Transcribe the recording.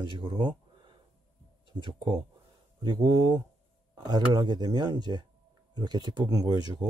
식으로 참 좋고, 그리고 R을 하게 되면 이제 이렇게 뒷부분 보여주고.